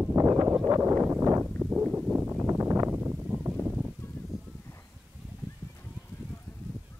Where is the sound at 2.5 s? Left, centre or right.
Right.